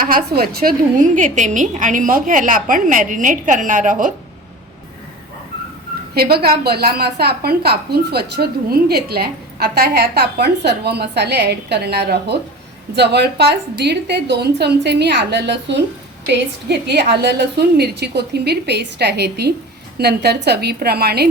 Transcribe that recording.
हा स्वच्छ धुवून घेते मी आणि मग ह्याला आपण मॅरिनेट करणार आहोत. हे बघा, बला मासा आपण कापून स्वच्छ धुवून घेतलाय. आता ह्यात आपण सर्व मसाले ॲड करणार आहोत. जवळपास 1.5 ते 2 चमचे मी आलं लसूण पेस्ट घेतली. आलं लसूण मिरची कोथिंबीर पेस्ट आहे ती. नंतर चवीप्रमाणे.